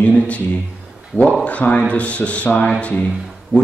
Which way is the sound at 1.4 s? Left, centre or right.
Left.